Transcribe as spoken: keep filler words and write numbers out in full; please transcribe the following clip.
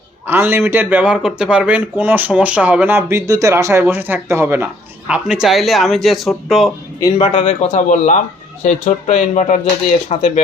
Unlimited ব্যবহার করতে পারবেন, কোনো সমস্যা হবে না, বিদ্যুতের আশায় বসে থাকতে হবে না। আপনি চাইলে আমি যে ছোট্ট ইনভার্টারের কথা বললাম, সেই ছোট্ট ইনভার্টার যদি এর সাথে।